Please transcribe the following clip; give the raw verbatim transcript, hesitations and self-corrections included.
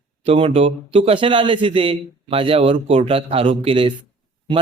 तो म्हणतो, तू कशाला आलेस इथे? माझ्यावर कोर्टात आरोप केलेस.